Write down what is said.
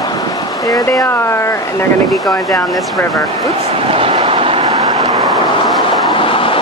There they are, and they're going to be going down this river. Oops.